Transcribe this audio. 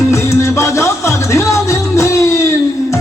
ধিন বাজাও তাক ধিনা ধিন ধিন।